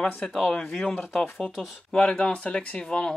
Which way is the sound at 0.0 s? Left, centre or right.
Centre.